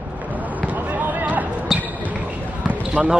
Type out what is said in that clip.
文浩。